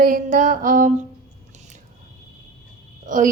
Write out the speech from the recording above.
ಇಂದ.